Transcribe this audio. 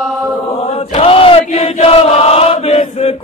सोचा कि जवाब।